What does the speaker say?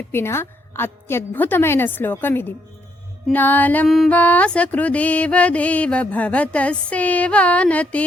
చెప్పిన అత్యద్భుతమైన శ్లోకం ఇది. నాలం వాసకృదేవ దేవ భవతః సేవానతి.